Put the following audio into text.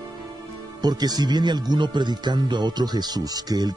Porque si viene alguno predicando a otro Jesús que el